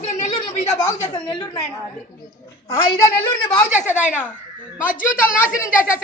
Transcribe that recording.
నెల్లూరు ఇదే బాగు చేసేది నెల్లూరు నాయన. ఇదే నెల్లూరుని బాగు చేసేది ఆయన. మా జీవితాలు నాశనం చేసేసారు.